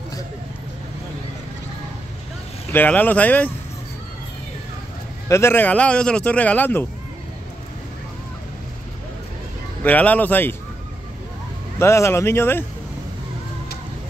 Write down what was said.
Regalarlos ahí, ¿ves? Es de regalado, yo se lo estoy regalando. Regalarlos ahí. Dadas a los niños, ¿ves?